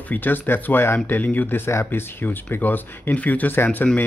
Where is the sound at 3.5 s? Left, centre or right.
Left.